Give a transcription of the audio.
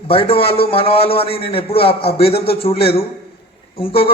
బయట వాళ్ళు మన వాళ్ళు అని నేను ఎప్పుడు ఆ భేదంతో చూడలేదు. ఇంకొక.